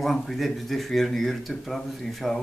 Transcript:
Болгъан кюйде биз де шу ерни юрютюп турабыз, иншаллагь.